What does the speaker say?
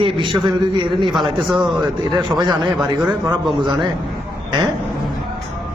বিশ্বপ্রেমিক এটা নিয়ে ফালাইতেছ, এটা সবাই জানে, বাড়ি করে তোরা বম্বু জানে, হ্যাঁ?